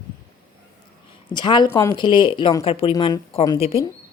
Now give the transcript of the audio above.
ঝাল কম খেলে লঙ্কার পরিমাণ কম দেবেন।